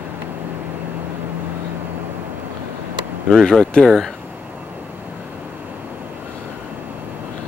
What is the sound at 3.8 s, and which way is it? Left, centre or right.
Speech, centre.